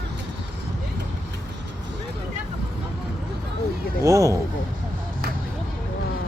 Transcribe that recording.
오.